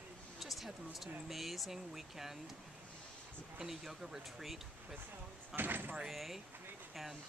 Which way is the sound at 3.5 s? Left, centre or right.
Centre.